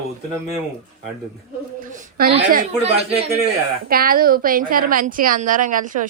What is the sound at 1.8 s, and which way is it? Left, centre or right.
Speech, right.